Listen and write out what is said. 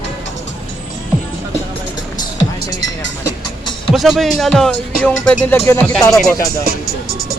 Basta ba yung ano, yung pwedeng lagyan ng gitara, boss?